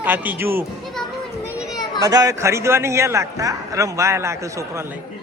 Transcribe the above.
આ ત્રીજું. બધા હવે ખરીદવા નહીં યાર લાગતા, રમવા લાગે છોકરા લઈ.